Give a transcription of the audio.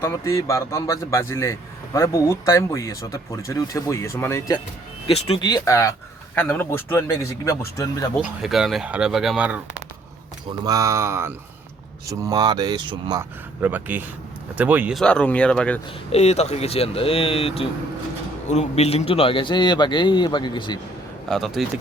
মোটামুটি 12টামান বাজিলে, মানে বহুত টাইম বহি আছোঁ, তাত ভৰি চৰি উঠি বহি আছোঁ। মানে এতিয়া কেছটো কি, মানে বস্তু আনিব গৈছে, কিবা বস্তু আনিব যাব সেইকাৰণে। আৰু এবাগে আমাৰ হনুমান চুম্মা দে চুম্মা। আৰু বাকী ইয়াতে বহি আছোঁ আৰু ৰঙিয়াৰ বাগে এই তাকে গৈছে, এইটো বিল্ডিংটো নহয় গৈছে, এই বাগে গৈছে তাতে এতিয়া।